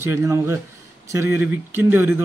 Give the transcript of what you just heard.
കഴിഞ്ഞാൽ നമുക്ക് ചെറിയൊരു വിക്കിന്റെ ഒരു ഇത്.